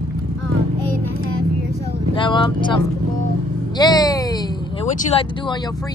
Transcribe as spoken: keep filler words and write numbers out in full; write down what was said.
Um, eight and a half years old. Now I'm talking. Basketball. Yay! And what you like to do on your free